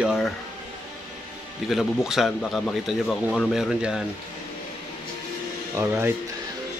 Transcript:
Hindi ko na bubuksan, baka makita nyo pa kung ano meron dyan. Alright.